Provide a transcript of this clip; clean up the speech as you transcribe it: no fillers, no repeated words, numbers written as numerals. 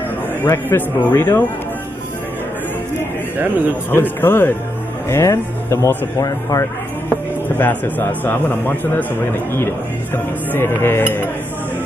Breakfast burrito. Damn, it looks good. Looks good. And the most important part, Tabasco sauce. So I'm gonna munch on this and we're gonna eat it. It's gonna be sick.